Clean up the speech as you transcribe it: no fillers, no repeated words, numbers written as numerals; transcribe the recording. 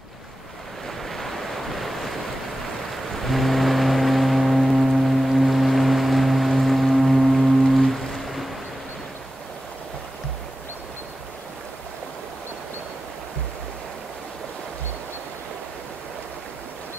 (no speech)